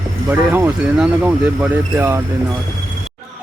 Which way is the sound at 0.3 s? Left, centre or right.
Centre.